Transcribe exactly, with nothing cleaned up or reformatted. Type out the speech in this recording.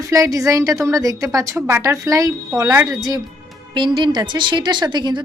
Butterfly ডিজাইনটা তোমরা দেখতে পাচ্ছ, বাটারফ্লাই পলার যে পেন্ডেন্ট আছে সেটার সাথে কিন্তু।